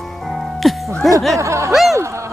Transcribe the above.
Woo!